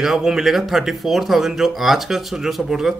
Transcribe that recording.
वो मिलेगा 34,000, जो आज का जो सपोर्ट था।